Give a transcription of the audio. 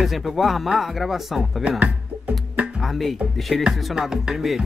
Por exemplo, eu vou armar a gravação, tá vendo? Armei, deixei ele selecionado vermelho.